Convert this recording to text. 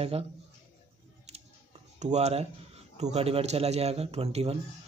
2 आ रहा है, 2 का डिवाइड चला जाएगा 21।